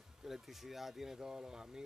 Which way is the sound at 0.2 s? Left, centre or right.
Centre.